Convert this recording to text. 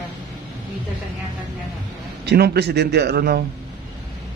Dito sa ngatan niya na. Sinong presidente ron now?